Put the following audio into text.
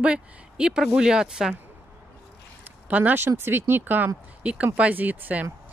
И прогуляться по нашим цветникам и композициям.